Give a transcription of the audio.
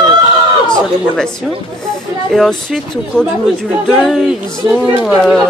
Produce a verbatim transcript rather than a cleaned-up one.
sur l'innovation. Et ensuite, au cours du module deux, ils ont euh,